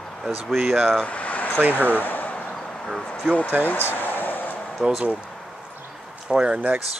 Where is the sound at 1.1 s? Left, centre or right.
Left.